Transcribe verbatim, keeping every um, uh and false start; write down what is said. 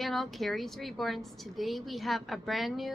Channel, Carrie's Reborns. Today we have a brand new